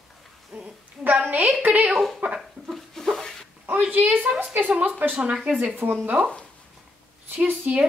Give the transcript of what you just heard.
Gané, creo. Oye, ¿sabes que somos personajes de fondo? Sí, es cierto.